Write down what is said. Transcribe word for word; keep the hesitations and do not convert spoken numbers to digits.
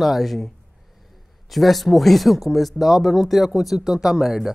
Personagem tivesse morrido no começo da obra, não teria acontecido tanta merda.